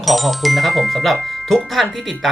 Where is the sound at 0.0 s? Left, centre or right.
Centre.